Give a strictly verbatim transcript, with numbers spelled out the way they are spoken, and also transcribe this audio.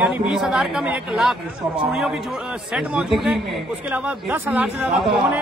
यानी बीस हजार कम एक लाख चूड़ियों की सेट मौजूद है। उसके अलावा दस हजार से ज्यादा फोन है।